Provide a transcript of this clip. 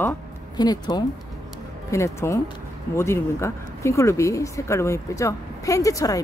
베네통, 뭐 어디 이름인가? 핑크루비 색깔 너무 예쁘죠? 펜지 철화.